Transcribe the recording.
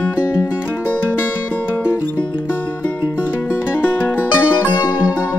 (no speech)